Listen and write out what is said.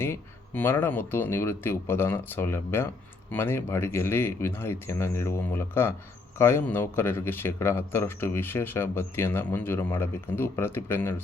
ಮರಣ ಮತ್ತು ನಿವೃತ್ತಿ ಉಪದಾನ ಸೌಲಭ್ಯ, ಮನೆ ಬಾಡಿಗೆಯಲ್ಲಿ ವಿನಾಯಿತಿಯನ್ನು ನೀಡುವ ಮೂಲಕ ಕಾಯಂ ನೌಕರರಿಗೆ 10%ರಷ್ಟು ವಿಶೇಷ ಭತ್ಯೆಯನ್ನು ಮಂಜೂರು ಮಾಡಬೇಕೆಂದು ಪ್ರತಿಭಟನೆ.